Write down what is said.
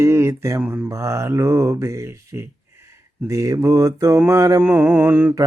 তেমন ভালোবেসে দেব তোমার মনটা।